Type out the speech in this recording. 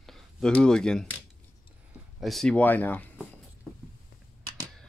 The Hooligan. I see why now.